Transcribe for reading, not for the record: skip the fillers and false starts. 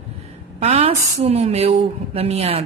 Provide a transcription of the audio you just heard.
Passo na minha